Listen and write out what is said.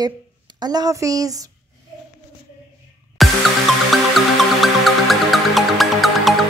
अल्लाह हाफिज़।